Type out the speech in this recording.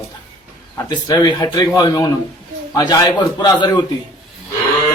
आणि तिसऱ्या वेळी हॅट्रिक व्हावी म्हणून. माझी आई भरपूर आजारी होती.